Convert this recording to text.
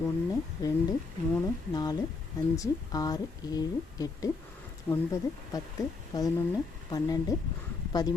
1 2 3 4 5 6 7 8 9 10 11 12 13.